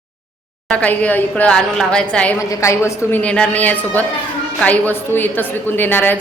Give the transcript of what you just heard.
काही इकडं आणून लावायचं आहे, म्हणजे काही वस्तू मी नेणार नाही आहे सोबत, काही वस्तू इथंच विकून देणार आहे.